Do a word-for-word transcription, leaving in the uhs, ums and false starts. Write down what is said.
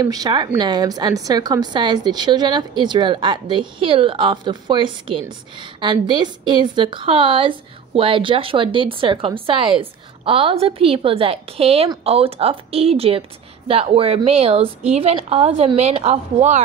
Sharp knives and circumcised the children of Israel at the hill of the foreskins. And this is the cause why Joshua did circumcise all the people that came out of Egypt that were males, even all the men of war.